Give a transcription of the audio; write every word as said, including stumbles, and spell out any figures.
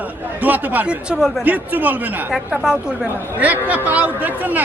দোয়াতে পারবে, কিচ্ছু বলবে না। কিচ্ছু বলবে না, একটা পাও তুলবে না। একটা পাও দেখছেন না।